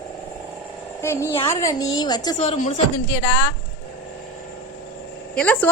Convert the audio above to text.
ஏய், நீ யாருடா? நீ வச்ச சோறு முழுசா தின்ட்டியடா. எல்லாம்.